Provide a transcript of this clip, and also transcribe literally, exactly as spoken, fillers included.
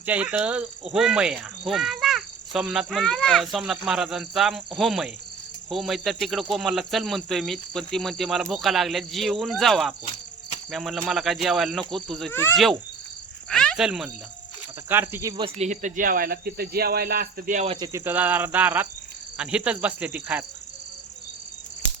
आमच्या इथं होम आहे, होम सोमनाथ मंदिर, सोमनाथ महाराजांचा होम आहे. होम आहे तर तिकडं कोमलला चल म्हणतोय मी, पण ती म्हणते मला भुका लागल्या, जेवून जाऊ आपण. मी म्हणलं मला काय जेवायला नको, तुझं तू जेव आणि चल म्हणलं. आता कार्तिकी बसली इथं जेवायला, तिथं जेवायला असतं देवाच्या तिथं दारा दारात आणि हिथंच बसले ती खात.